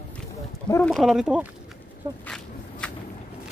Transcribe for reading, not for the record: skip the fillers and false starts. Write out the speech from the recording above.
Mayroon makala rito. Oh.